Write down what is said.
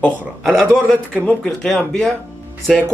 أخرى. الأدوار التي كان ممكن القيام بها سيكون.